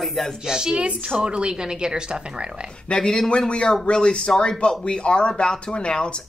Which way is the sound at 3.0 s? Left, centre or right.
Centre.